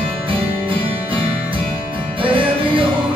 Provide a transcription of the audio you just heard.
And the